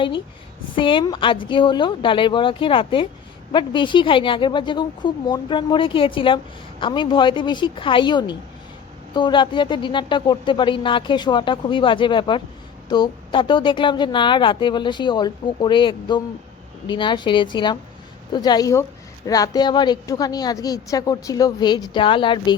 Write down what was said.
খাইনি। সেম আজকে হলো ডালের বড়া খেয়ে রাতে, বাট বেশি খাইনি। আগেরবার যেরকম খুব মন প্রাণ ভরে খেয়েছিলাম, আমি ভয়তে বেশি খাইও নি। তো রাতে যাতে ডিনারটা করতে পারি, না খেয়ে শোয়াটা খুবই বাজে ব্যাপার। তো তাতেও দেখলাম যে না, রাতের বেলা সেই অল্প করে একদম ডিনার সেরেছিলাম। তো যাই হোক, রাতে আবার একটুখানি আজকে ইচ্ছা করছিল ভেজ ডাল আর।